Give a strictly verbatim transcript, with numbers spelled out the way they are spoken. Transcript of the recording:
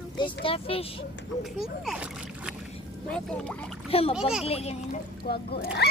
The starfish. Clean it. Mabagli ganina. Kwago.